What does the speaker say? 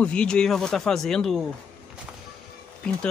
Vídeo aí eu já vou estar fazendo, pintando.